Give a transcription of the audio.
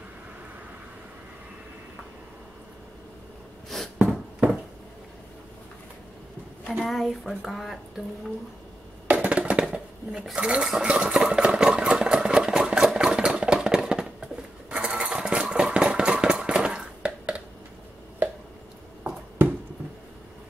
And I forgot to mix this.